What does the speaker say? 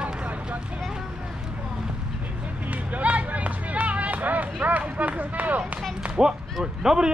What? Wait, nobody.